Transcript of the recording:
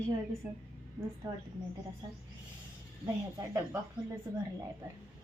शिवाय कसं मस्त वाटत नाही. तर असा दह्याचा डब्बा फुलच भरलाय. पर.